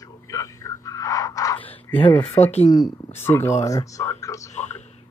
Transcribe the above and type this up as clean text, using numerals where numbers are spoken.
See what we got here. You have a fucking cigar. Inside, 'cause fuck it.